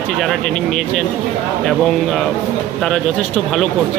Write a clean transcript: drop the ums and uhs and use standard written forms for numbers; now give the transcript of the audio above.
যারা ট্রেনিং নিয়েছেন এবং তারা যথেষ্ট ভালো করছে।